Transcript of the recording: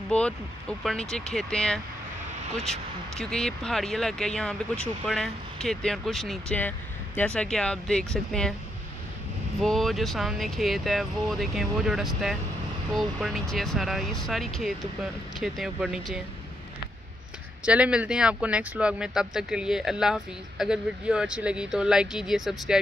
बहुत ऊपर नीचे खेते हैं कुछ, क्योंकि ये पहाड़ी इलाका है, यहाँ पे कुछ ऊपर हैं खेते और कुछ नीचे हैं, जैसा कि आप देख सकते हैं। वो जो सामने खेत है वो देखें, वो जो रास्ता है वो ऊपर नीचे है सारा, ये सारी खेतें ऊपर नीचे हैं। चले मिलते हैं आपको नेक्स्ट व्लॉग में, तब तक के लिए अल्लाह हाफिज़। अगर वीडियो अच्छी लगी तो लाइक कीजिए, सब्सक्राइब।